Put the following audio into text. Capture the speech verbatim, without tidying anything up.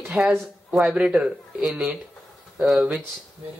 It has vibrator in it, uh, which.